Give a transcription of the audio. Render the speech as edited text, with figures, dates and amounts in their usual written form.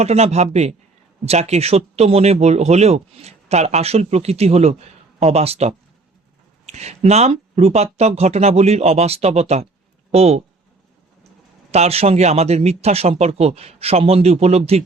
ঘটনা ভাববে যাকে সত্য মনে হলেও তার আসল প্রকৃতি হল অবাস্তব। নাম রূপাত্মক ঘটনাবলীর অবাস্তবতা ও তার সঙ্গে আমাদের মিথ্যা সম্পর্ক সম্বন্ধে উপলব্ধি।